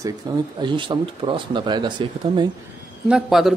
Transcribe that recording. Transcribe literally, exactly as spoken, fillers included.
Então a gente está muito próximo da Praia da Cerca também. Na quadra.